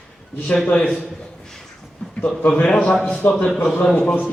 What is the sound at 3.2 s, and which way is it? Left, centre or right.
Speech, left.